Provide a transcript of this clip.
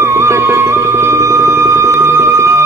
(no speech)